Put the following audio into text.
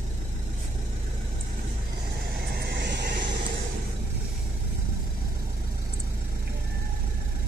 (no speech)